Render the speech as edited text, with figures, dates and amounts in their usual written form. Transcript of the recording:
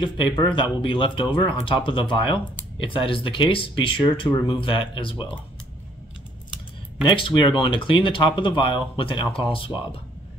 Of paper that will be left over on top of the vial. If that is the case, be sure to remove that as well. Next, we are going to clean the top of the vial with an alcohol swab.